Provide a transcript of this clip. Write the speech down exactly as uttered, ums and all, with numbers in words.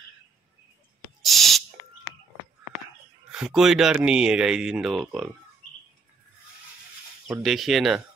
कोई डर नहीं है गाइस इन लोगों को। और देखिए ना।